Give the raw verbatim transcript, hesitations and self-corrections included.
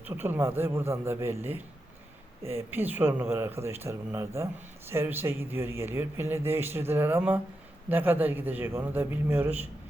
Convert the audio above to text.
Tutulmadığı buradan da belli. E, pil sorunu var arkadaşlar bunlarda. Servise gidiyor geliyor. Pilini değiştirdiler ama ne kadar gidecek onu da bilmiyoruz.